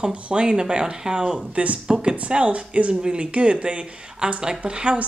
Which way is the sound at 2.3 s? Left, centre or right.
Right.